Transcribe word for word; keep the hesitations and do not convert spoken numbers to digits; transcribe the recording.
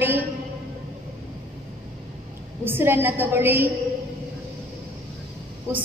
ಉಸಿರನ್ನ ತಗೊಳ್ಳಿ.